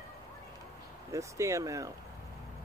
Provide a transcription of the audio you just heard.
the stem out.